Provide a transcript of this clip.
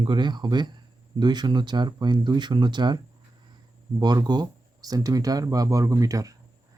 করে হবে 204.204 বর্গ সেন্টিমিটার বা বর্গ মিটার।